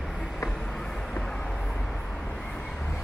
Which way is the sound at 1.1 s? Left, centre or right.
Centre.